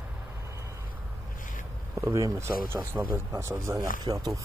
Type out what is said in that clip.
Robimy cały czas nowe nasadzenia kwiatów.